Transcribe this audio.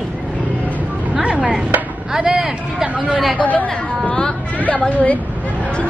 Nói rằng nè. Ở đây nè, xin chào mọi người nè, cô chú nè. Đó. Xin chào mọi người. Xin.